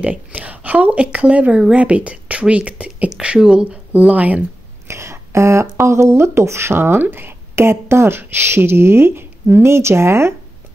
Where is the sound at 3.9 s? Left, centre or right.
Right.